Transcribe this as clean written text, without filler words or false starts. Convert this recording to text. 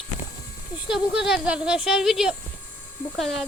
İşte bu kadardı arkadaşlar. Video bu kadar.